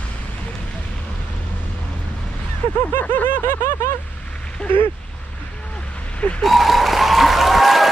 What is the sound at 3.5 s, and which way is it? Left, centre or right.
Vehicle, left.